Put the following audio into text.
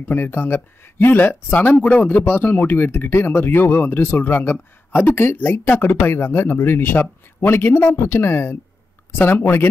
பண்ணியிருக்காங்க. இதில் சனம் கூட வந்துட்டு பர்சனல் மோட்டிவ் எடுத்துக்கிட்டு நம்ம ரியோவை வந்துட்டு சொல்கிறாங்க. அதுக்கு லைட்டாக கடுப்பாயிடுறாங்க நம்மளுடைய நிஷா. உனக்கு என்னதான் பிரச்சனை சனம், உனக்கு